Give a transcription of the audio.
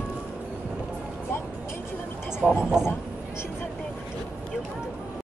약 1km 전방에서 신선대 구도 용호동.